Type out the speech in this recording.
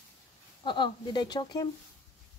Uh-oh, did I choke him?